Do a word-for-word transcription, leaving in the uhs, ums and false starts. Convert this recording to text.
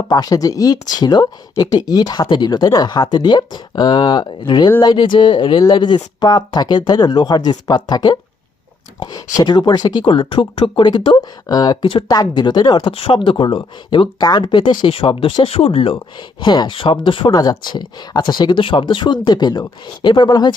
পাশে যে ইট ছিল, একটি ইট হাতে নিল, তাই না? হাতে নিয়ে রেল লাইনে যে রেল লাইনে যে ইস্পাত থাকে, তাই না, লোহার যে ইস্পাত থাকে, সেটার উপরে সে কী করলো? ঠুক ঠুক করে কিন্তু কিছু টাক দিল, তাই না? অর্থাৎ শব্দ করলো এবং কান পেতে সেই শব্দ সে শুনলো। হ্যাঁ, শব্দ শোনা যাচ্ছে। আচ্ছা, সে কিন্তু শব্দ শুনতে পেল। এরপর বলা হয়েছে।